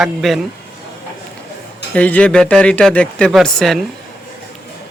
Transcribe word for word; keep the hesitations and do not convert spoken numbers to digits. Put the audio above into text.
রাখবেন। এই যে ব্যাটারিটা দেখতে পারছেন।